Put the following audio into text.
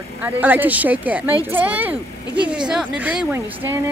I do I like to shake it. Me too. It gives you something to do when you're standing.